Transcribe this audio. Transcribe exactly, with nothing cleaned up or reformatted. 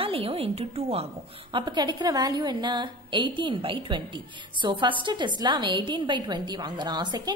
மேலேயும் into two ஆகும். அப்போ கிடைக்கிற வேல்யூ என்ன? Eighteen by twenty. So first டெஸ்ட்ல அவன் eighteen by twenty வாங்குறான். செகண்ட்.